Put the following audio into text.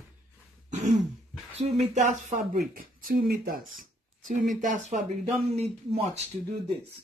2 meters fabric, 2 meters, 2 meters fabric. You don't need much to do this.